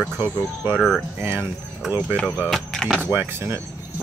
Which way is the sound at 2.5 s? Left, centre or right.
Centre.